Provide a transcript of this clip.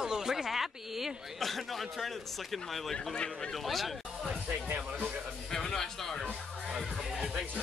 Look happy. No, I'm trying to suck in my like little bit of my double chin. Like saying, hey, I'm gonna go get Hey, when do I start? A couple of new things.